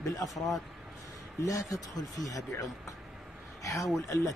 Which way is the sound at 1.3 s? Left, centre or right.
Left.